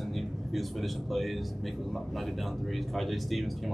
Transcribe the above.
He was finishing plays, knocking down threes. KJ Stevens came.